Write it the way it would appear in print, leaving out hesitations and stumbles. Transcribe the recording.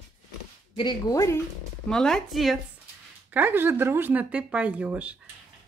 Григорий, молодец! Как же дружно ты поешь.